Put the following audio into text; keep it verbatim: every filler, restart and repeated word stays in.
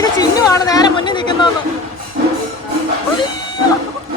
ചിന്നുവാണ് നേരെ മുന്നിൽ നിൽക്കുന്നതെന്ന്.